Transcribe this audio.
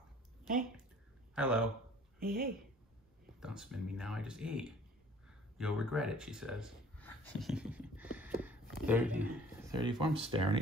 Hey. Hello. Hey, hey. Don't spin me now, I just ate. You'll regret it, she says. 30, 34, I'm staring at